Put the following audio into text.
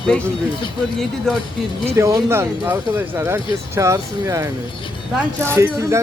520 741 7 İşte ondan arkadaşlar, herkes çağırsın yani. Ben çağırıyorum. Şekilden.